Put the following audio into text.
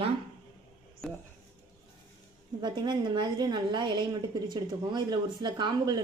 இது பார்த்திங்கன்னா இந்த மாதிரி நல்லா இலையை மட்டும் பிரித்து எடுத்துக்கோங்க. இதில் ஒரு சில காம்புகள்.